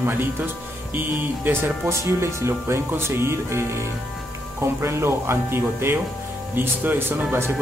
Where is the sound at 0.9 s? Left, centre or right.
Right.